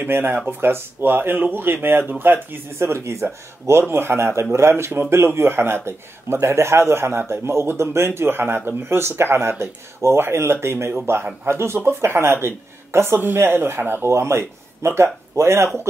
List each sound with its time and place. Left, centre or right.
0.0 s speech: right
2.8 s a man's voice: right
3.9 s a man's voice: right
13.2 s a man's voice: right